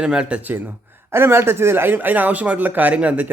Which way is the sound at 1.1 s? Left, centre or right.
Right.